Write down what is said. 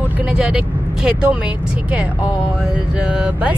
Shoot करने जा रहे खेतों में, ठीक है। और बस।